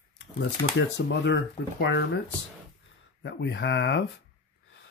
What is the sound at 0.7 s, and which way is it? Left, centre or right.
Speech, left.